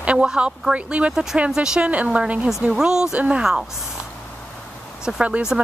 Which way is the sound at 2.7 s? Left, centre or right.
Centre.